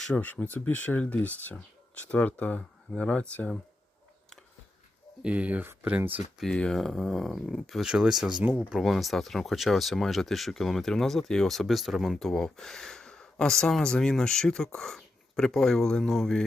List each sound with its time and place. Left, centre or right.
0.1 s speech: left
5.2 s speech: centre
6.4 s speech: centre
7.9 s speech: centre
8.4 s speech: right
8.8 s speech: centre